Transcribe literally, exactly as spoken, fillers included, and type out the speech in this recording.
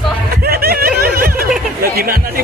Lah gimana sih?